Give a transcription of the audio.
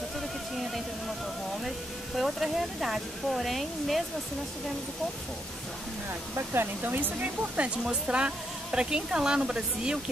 Tudo que tinha dentro do motorhome foi outra realidade. Porém, mesmo assim, nós tivemos o conforto. Ah, que bacana. Então isso que é importante, mostrar para quem está lá no Brasil, que